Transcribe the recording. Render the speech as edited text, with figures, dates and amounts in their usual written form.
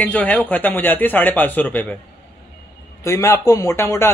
जो है वो खत्म हो जाती है 550 रुपये पे। तो ये मैं आपको मोटा मोटा।